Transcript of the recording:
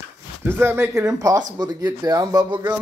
Does that make it impossible to get down, Bubblegum?